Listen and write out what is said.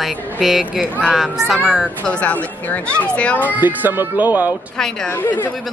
Big summer closeout, clearance shoe sale. Big summer blowout. Kind of. And so we've been